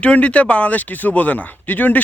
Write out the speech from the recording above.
টি-20তে বাংলাদেশ কিছু বোঝে না। টি-20।